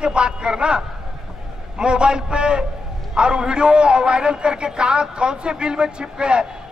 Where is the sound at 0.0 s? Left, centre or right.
Right.